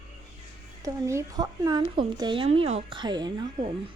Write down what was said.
ตัวนี้เพาะนานผมแต่ยังไม่ออกไข่นะผม